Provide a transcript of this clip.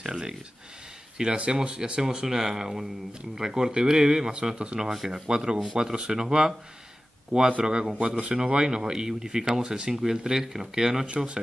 De x. Si le hacemos un recorte breve, más o menos esto se nos va a quedar 4 con 4 se nos va, 4 acá con 4 se nos va y unificamos el 5 y el 3 que nos quedan 8, o sea.